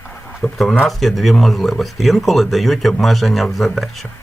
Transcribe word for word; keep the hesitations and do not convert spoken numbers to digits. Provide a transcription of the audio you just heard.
Тобто в нас є дві можливості. Інколи дають обмеження в задачах.